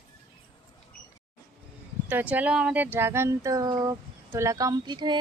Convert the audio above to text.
তো চলো, আমাদের ড্রাগন তো তোলা কমপ্লিট হয়ে।